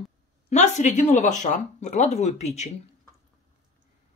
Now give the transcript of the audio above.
На середину лаваша выкладываю печень.